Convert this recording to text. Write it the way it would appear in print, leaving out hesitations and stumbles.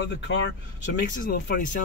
Of the car, so it makes this little funny sound.